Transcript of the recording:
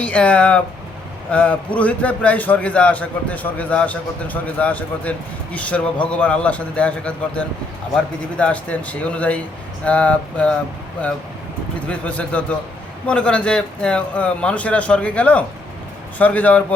পুরোহিতরা প্রায় স্বর্গে যাওয়া আসা করতেন, স্বর্গে যাওয়া আসা করতেন, স্বর্গে যাওয়া আসা করতেন, ঈশ্বর বা ভগবান আল্লাহর সাথে দেখা সাক্ষাৎ করতেন, আবার পৃথিবীতে আসতেন, সেই অনুযায়ী পৃথিবী পরিচালিত হতো। মনে করেন যে মানুষেরা স্বর্গে গেল, স্বর্গে যাওয়ার পর।